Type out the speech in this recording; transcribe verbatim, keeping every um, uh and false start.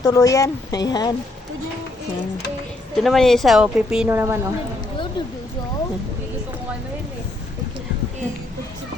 Tuluyan. Ayan. Hmm. Ito naman yung isa, oh. Pipino naman, oh. Gusto ko ano yun eh.